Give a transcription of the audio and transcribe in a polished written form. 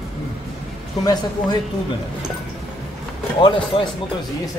Começa com o retube, né? Olha só esse motorzinho, esse